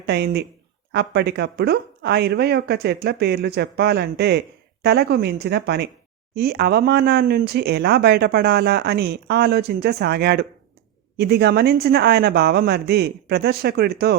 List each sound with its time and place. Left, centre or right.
0.0 s speech: right